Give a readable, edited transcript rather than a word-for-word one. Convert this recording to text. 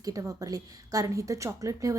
बिस्किटं वापरली, कारण इथं चॉकलेट फ्लेवर.